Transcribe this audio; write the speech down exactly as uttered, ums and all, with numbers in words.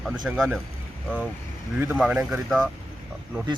अनुषंगानं अ, विविध मागण्यांकरिता नोटीस.